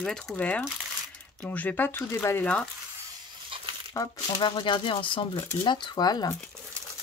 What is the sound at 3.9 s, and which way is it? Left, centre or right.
Speech, left.